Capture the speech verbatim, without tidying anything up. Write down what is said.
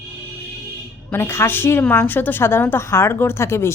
মানে খাসির মাংস তো সাধারণত হাড়গোড় থাকে বেশি।